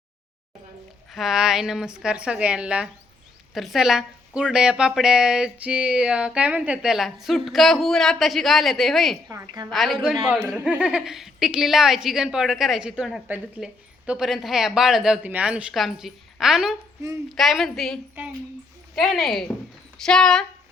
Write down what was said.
हाय, नमस्कार सगळ्यांना. तर चला, कुरडया पापड्याची काय म्हणतात त्याला, सुटका होऊन आताशी आल्या ते होय. आणि गन पावडर टिकली लावायची, गन पावडर करायची, तोंड हात पाय धुतले. तोपर्यंत हाया बाळ धावते मी. अनुष्का आमची. आणू, काय म्हणते? काय नाही. काय नाही. शाळा?